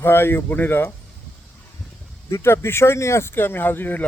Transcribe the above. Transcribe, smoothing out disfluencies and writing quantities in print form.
ভাই ও বোনেরা, দুটা বিষয় নিয়ে আজকে আমি হাজির হইলাম।